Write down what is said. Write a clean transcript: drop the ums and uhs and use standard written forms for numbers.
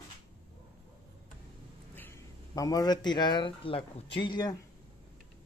Vamos a retirar la cuchilla.